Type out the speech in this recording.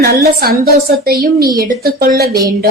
நல்ல சந்தோஷத்தையும் நீ எடுத்துக்கொள்ள வேண்டும்.